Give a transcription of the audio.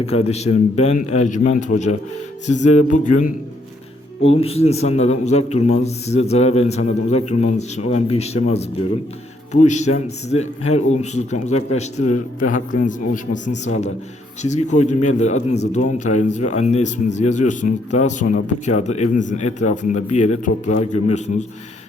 Kardeşlerim, ben Ercüment Hoca. Sizlere bugün olumsuz insanlardan uzak durmanız, size zarar veren insanlardan uzak durmanız için olan bir işlemi hazırlıyorum. Bu işlem sizi her olumsuzluktan uzaklaştırır ve haklarınızın oluşmasını sağlar. Çizgi koyduğum yerlere adınızı, doğum tarihinizi ve anne isminizi yazıyorsunuz. Daha sonra bu kağıdı evinizin etrafında bir yere toprağa gömüyorsunuz.